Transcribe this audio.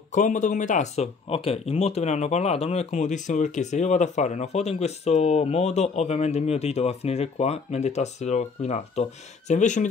Comodo come tasto? Ok, in molti ve ne hanno parlato, non è comodissimo perché se io vado a fare una foto in questo modo, ovviamente il mio dito va a finire qua, mentre il tasto si trova qui in alto. Se invece mi